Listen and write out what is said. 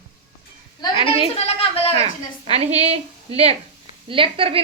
नवीन नवीन सुनाला कामं लावायची नसते. आणि हे लेक लेक तर.